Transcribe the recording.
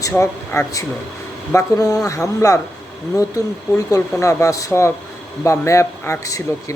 ছক আঁকছিল বা কোনো হামলার নতুন পরিকল্পনা বা ছক বা ম্যাপ আঁকছিল কিনা।